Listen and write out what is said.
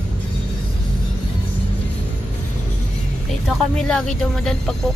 Dito kami lagi dumadaan pag.